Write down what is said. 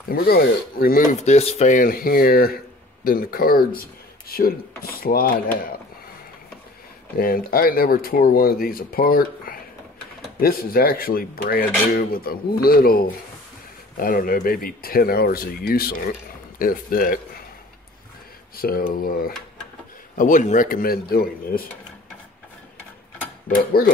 And we're going to remove this fan here. Then the cards should slide out. And I never tore one of these apart. This is actually brand new with a little, I don't know, maybe 10 hours of use on it, if that. So I wouldn't recommend doing this. But we're going